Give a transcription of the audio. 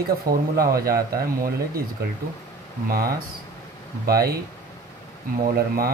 का फॉर्मूला हो जाता है molality is equal to mass by molar mass।